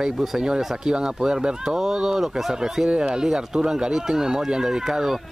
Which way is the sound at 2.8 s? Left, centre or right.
Right.